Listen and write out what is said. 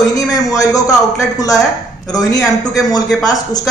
रोहिणी में मोबाइलगो का आउटलेट खुला है, रोहिणी M2 के मॉल के पास। उसका।